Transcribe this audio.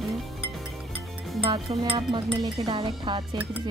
Bathroom में आप मग में लेके डायरेक्ट हाथ से।